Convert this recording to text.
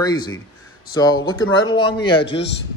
Crazy. So looking right along the edges,